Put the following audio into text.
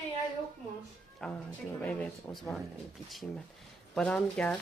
Yer yokmuş. Aa, dur, evet o zaman geçeyim ben. Baran gel.